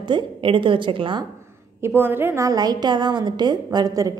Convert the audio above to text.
எடுத்து வச்சுக்கலாம். இப்போ வந்துட்டு நான் லைட்டாக தான் வந்துட்டு வறுத்துருக்கேன்.